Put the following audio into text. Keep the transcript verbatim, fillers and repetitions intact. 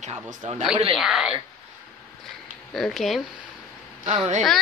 Cobblestone. That would have been better. Okay. Oh, anyway.